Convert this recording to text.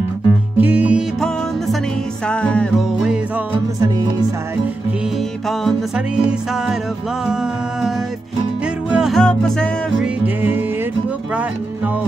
Keep on the sunny side, always on the sunny side. Keep on the sunny side of life. It will help us every day, it will brighten all.